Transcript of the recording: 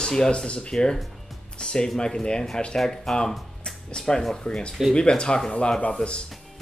See us disappear. Save Mike and Dan. Hashtag. It's probably North Koreans. We've been talking a lot about this.